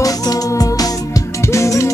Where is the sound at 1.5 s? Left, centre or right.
Left.